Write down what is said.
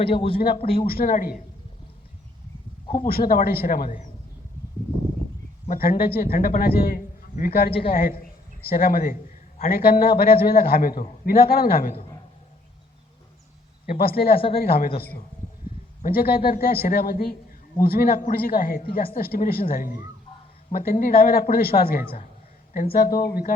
म्हणजे उजवी नाकपुडी ही उष्ण नाडी आहे, खूप उष्णता वाढेल शरीरामध्ये. मग थंडपणाचे विकार जे काय आहेत शरीरामध्ये, अनेकांना बऱ्याच वेळेला घाम येतो, विनाकारण घाम येतो. ते बसलेले असतात तरी घाम येत असतो. म्हणजे काय तर त्या शरीरामध्ये उजवी नाकपुडी जी काय आहे ती जास्त स्टिम्युलेशन झालेली आहे. मग त्यांनी डाव्या नाकपुडीने श्वास घ्यायचा, त्यांचा तो विकार.